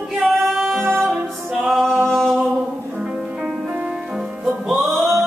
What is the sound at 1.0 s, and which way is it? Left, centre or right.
Music, centre.